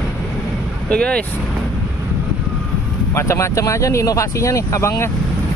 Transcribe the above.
Tuh guys, macam-macam aja nih inovasinya nih abangnya.